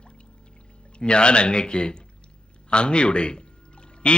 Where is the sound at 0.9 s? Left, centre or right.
Left.